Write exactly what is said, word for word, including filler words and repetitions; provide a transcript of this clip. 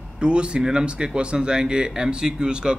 To synonyms के questions आएंगे, M C Qs का।